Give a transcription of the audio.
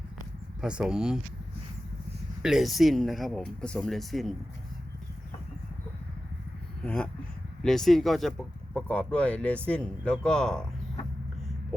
ผสม เรซินนะครับผมผสมเรซิน นะฮะ เรซินก็จะประกอบด้วยเรซินแล้วก็